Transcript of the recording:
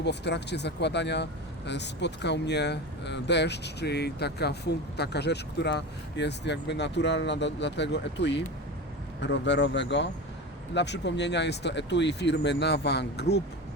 Bo w trakcie zakładania spotkał mnie deszcz, czyli taka rzecz, która jest jakby naturalna dla tego etui rowerowego. Dla przypomnienia, jest to etui firmy Nawa Group.